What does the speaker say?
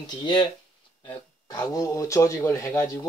뒤에 가구 조직을 해가지고.